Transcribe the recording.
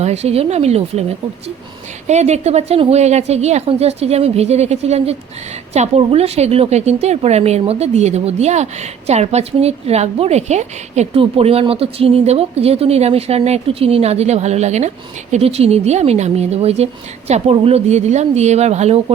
হয়, সেই জন্য আমি লো ফ্লেমে করছি। দেখতে পাচ্ছেন হয়ে গেছে গিয়ে। এখন জাস্ট যে আমি ভেজে রেখেছিলাম যে চাপড়গুলো, সেগুলোকে কিন্তু এরপরে আমি এর মধ্যে দিয়ে দেবো। দিয়ে 4-5 মিনিট রাখবো, রেখে একটু পরিমাণ মতো চিনি দেবো। যেহেতু নিরামিষ রান্না একটু চিনি না দিলে ভালো লাগে না, একটু চিনি দিয়ে আমি নামিয়ে দেবো। এই যে চাপড়গুলো দিয়ে দিলাম, দিয়ে এবার ভালো করে।